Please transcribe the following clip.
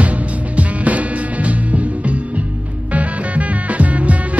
(no speech)